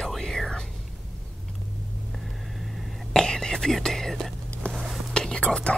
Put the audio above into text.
Here. And if you did, can you go thumbs?